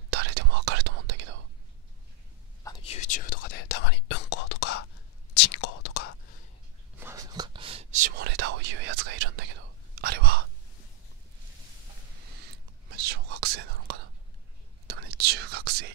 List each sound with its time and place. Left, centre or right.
0.1 s whispering: right
2.6 s whispering: centre; by 6.1 s left
7.0 s whispering: centre; by 10.4 s right
12.9 s whispering: right